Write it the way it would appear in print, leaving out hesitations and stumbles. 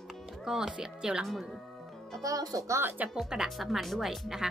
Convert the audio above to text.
ก็เสียบเจลล้างมือ แล้วก็โสก็จะพกกระดาษซับมันด้วยนะคะ